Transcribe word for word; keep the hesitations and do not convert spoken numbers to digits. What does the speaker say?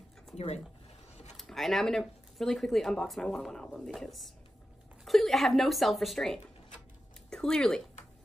You're right. All right, now I'm gonna really quickly unbox my Wanna One album because clearly I have no self-restraint. Clearly.